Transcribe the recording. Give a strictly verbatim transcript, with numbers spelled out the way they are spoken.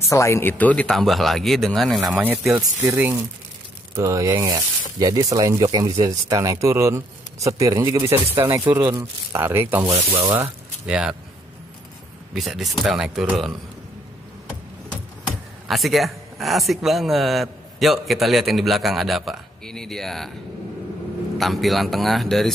Selain itu ditambah lagi dengan yang namanya tilt steering. Tuh ya enggak. Jadi selain jok yang bisa di setel naik turun, setirnya juga bisa di setel naik turun. Tarik tombolnya ke bawah, lihat. Bisa di setel naik turun. Asik ya? Asik banget. Yuk kita lihat yang di belakang ada apa. Ini dia tampilan tengah dari